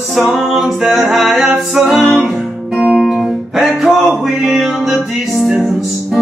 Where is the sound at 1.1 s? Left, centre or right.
Centre.